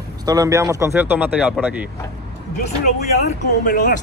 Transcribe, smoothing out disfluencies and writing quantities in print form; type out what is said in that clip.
Esto lo enviamos con cierto material por aquí. Yo se lo voy a dar como me lo das.